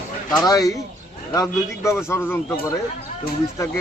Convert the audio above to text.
তারাই রাজনৈতিকভাবে ষড়যন্ত্র করে অফিসটাকে।